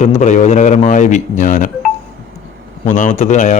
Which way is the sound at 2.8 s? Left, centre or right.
Left.